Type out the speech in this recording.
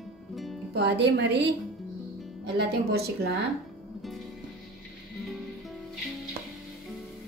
இப்போ அதே மாதிரி எல்லாத்தையும் பொரிச்சிக்கலாம்.